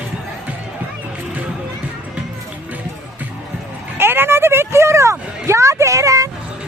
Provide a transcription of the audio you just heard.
Eren hadi bekliyorum. Ya hadi Eren.